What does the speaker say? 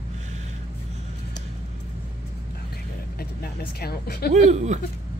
Okay, good. I did not miscount. Woo!